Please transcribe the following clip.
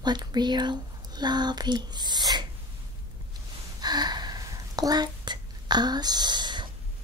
What real love is. Let us.